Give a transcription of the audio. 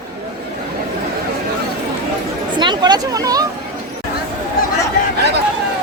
স্নান করেছো মনু?